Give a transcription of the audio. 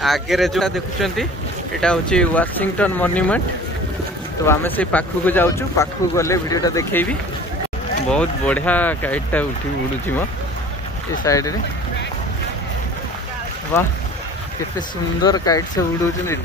ଆଗରେ ଯୋଉଟା ଦେଖୁଛନ୍ତି, ଏଇଟା ହେଉଛି ୱାଶିଂଟନ ମନ୍ୟୁମେଣ୍ଟ। ତ ଆମେ ସେଇ ପାଖକୁ ଯାଉଛୁ, ପାଖକୁ ଗଲେ ଭିଡ଼ିଓଟା ଦେଖେଇବି। ବହୁତ ବଢ଼ିଆ କାଇଟ୍ଟା ଉଠି ଉଡ଼ୁଛି ମ ଏ ସାଇଡ଼ରେ। ବାহ, କେତେ ସୁନ୍ଦର କାଇଟ୍ ସବୁ ଉଡ଼ଉଛନ୍ତି।